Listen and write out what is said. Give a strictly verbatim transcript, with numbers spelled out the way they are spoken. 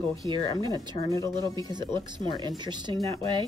Here, I'm gonna turn it a little because it looks more interesting that way.